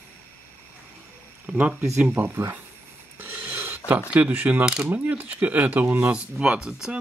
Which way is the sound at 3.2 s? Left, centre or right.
Right.